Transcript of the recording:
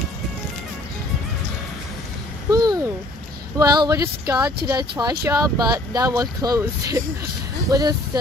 Woo! Well, we just got to the toy shop, but that was closed. We just